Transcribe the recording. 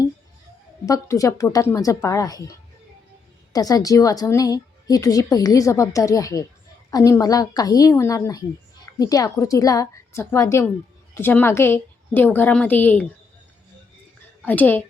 बघ, तुझ्या पोटात माझं बाळ आहे. त्याचा जीव वाचवणे ही तुझी पहिली जबाबदारी आहे आणि मला काहीही होणार नाही. मी त्या आकृतीला चकवा देऊन तुझ्या मागे देवघरामध्ये येईल. अजय.